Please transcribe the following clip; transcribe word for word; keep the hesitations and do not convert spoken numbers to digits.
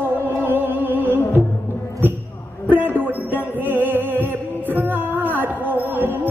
ง ประดุจดังเหมชาติหง